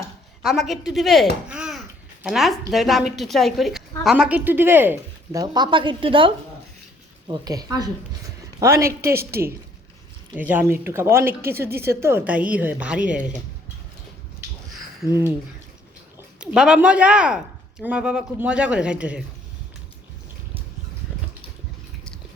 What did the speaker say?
আমাকে একটু দিবে? আনাস, দাও, আমি একটু ট্রাই করি। আমাকে একটু দিবে? দাও, পাপাকে একটু দাও। ওকে, অনেক টেস্টি। এই যে আমি একটু খাবো। অনেক কিছু দিছে তো, তাই হয়ে ভারী হয়ে গেছে। বাবা মজা, আমার বাবা খুব মজা করে খাইতেছে।